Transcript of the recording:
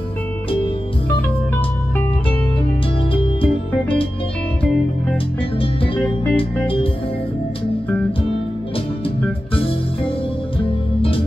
(no speech)